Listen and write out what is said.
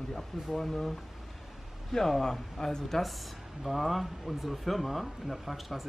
Die Apfelbäume. Ja, also das war unsere Firma in der Parkstraße.